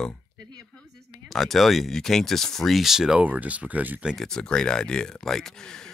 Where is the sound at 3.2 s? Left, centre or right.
Centre.